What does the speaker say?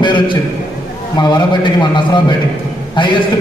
పేరు వచ్చింది మన వరపట్టికి, మన నరసరావుపేటకి హైయెస్ట్.